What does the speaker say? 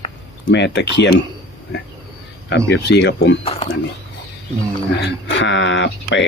แม่ตะเคียนครับ เอฟซีครับผม อันนี้ 58